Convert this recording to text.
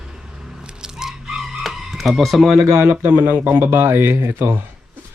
Tapos sa mga naghahanap naman ng pangbabae, ito.